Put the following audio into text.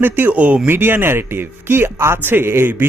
নীতি ও media narrative কি আছে এই?